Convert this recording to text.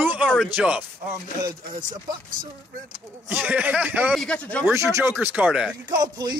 You are a Juff. A box of Red Bulls. Yeah. Hey, you got your Joker's Where's your Joker's card at? You can call police.